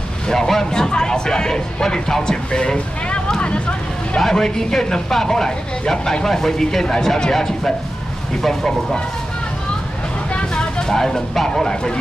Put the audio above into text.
我毋是后壁的，我伫头前卖。来，飞机卷200块来，200块飞机卷来，小姐啊，请问，你讲够不够？来，200块来飞机。